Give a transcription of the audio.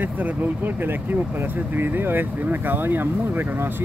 Este reproductor que elegimos para hacer este video es de una cabaña muy reconocida.